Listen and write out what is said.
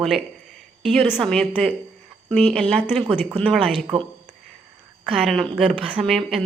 പോലെ ഈ ഒരു സമയത്ത് നീ എല്ലാത്തിനും കൊതിക്കുന്നവളായിരിക്കും. കാരണം ഗർഭസമയം.